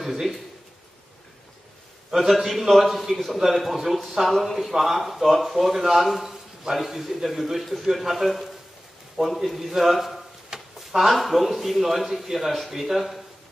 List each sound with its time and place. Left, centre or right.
0.0 s a man's voice: centre
2.0 s a man's voice: centre